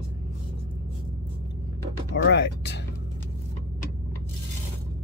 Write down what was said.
All right.